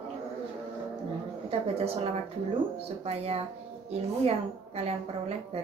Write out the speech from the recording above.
Nah, kita baca sholawat dulu supaya ilmu yang kalian peroleh.